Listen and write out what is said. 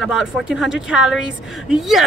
About 1,400 calories. Yes!